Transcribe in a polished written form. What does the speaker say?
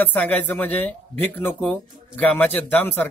सांगायचं म्हणजे भीक नको, घामाचे दाम.